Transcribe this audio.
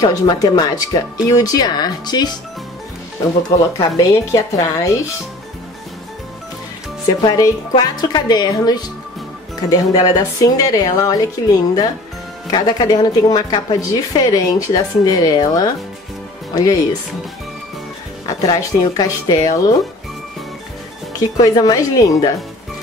Que é o de matemática e o de artes. Eu vou colocar bem aqui atrás. Separei 4 cadernos. O caderno dela é da Cinderela, olha que linda. Cada caderno tem uma capa diferente da Cinderela. Olha isso. Atrás tem o castelo. Que coisa mais linda.